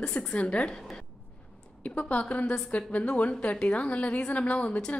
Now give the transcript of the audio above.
600. இப்போ பார்க்குற இந்த ஸ்கர்ட் வந்து 130 தான். நல்ல ரீசனபிளாகவும் இருந்துச்சு.